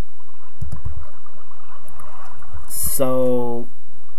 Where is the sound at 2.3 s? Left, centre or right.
Left.